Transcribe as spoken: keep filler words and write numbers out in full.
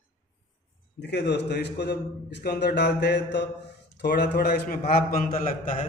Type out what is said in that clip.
देखिए दोस्तों, इसको जब इसके अंदर डालते हैं तो थोड़ा थोड़ा इसमें भाप बनता लगता है।